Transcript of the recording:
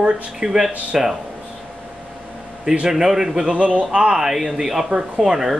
Quartz cuvette cells. These are noted with a little I in the upper corner